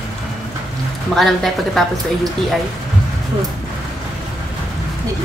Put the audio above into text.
Baka naman tayo pagkatapos ng UTI.